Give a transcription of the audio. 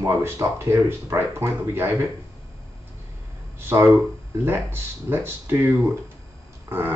Why we stopped here is the breakpoint that we gave it. So let's do.